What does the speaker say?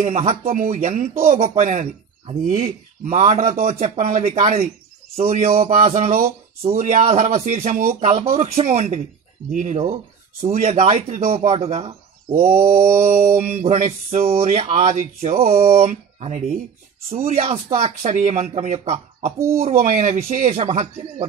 మహత్వము ఎంతో గొప్పనైనది. అది మాటలతో చెప్పనలవి కానిది. సూర్యోపాసనలో సూర్యాధర్వ శీర్షము కల్పవృక్షము వంటిది. దీనిలో సూర్య గాయత్రితో పాటుగా ఓం ఘృణి సూర్య ఆదిత్యోం అనేది సూర్యాష్టాక్షరీ మంత్రం యొక్క అపూర్వమైన విశేష మహత్యము.